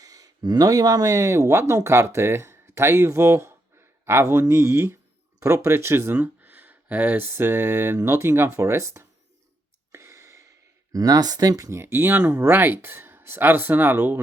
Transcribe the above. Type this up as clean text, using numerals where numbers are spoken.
No i mamy ładną kartę Taiwo Awoniyi Pro Precision z Nottingham Forest. Następnie Ian Wright z Arsenalu.